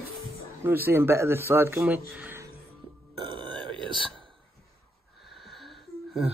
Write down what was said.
We'll see him better this side, can we? There he is.